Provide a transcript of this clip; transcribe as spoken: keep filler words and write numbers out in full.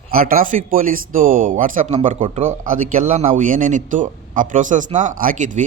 ಆ traffic ಪೊಲೀಸ್ದು WhatsApp number ಕೊಟ್ಟರು. ಅದಕ್ಕೆಲ್ಲ ನಾವು ಏನೇನಿತ್ತು ಆ ಪ್ರೊಸೆಸ್ನ ಹಾಕಿದ್ವಿ.